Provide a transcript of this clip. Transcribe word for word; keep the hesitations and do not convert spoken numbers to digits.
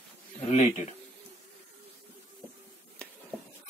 Related.